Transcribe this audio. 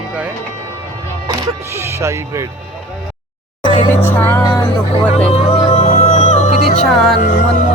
काय शाही ब्रेड. किती छान रुखवत आहे, किती छान. मन.